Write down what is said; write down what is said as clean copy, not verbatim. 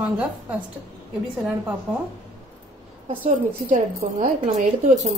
வாங்க ஃபஸ்ட்டு எப்படி செய்யலாம்னு பார்ப்போம். ஃபஸ்ட்டு ஒரு மிக்ஸி ஜார் எடுத்துக்கோங்க. இப்போ நம்ம எடுத்து வச்ச